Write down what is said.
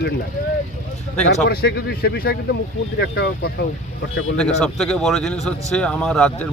না। দেখেন, তারপরে সে বিষয়ে কিন্তু মুখ্যমন্ত্রী একটা কথা খরচা করলেন। দেখেন, সব থেকে বড় জিনিস হচ্ছে আমার রাজ্যের।